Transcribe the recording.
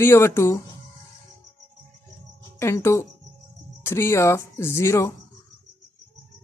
3 over 2 into 3 of 0.